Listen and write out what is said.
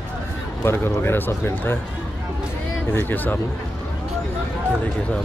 Burger वगैरह सब मिलता है। ये देखिए सामने, ये देखिए सामने।